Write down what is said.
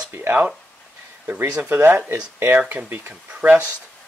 Be out. The reason for that is air can be compressed.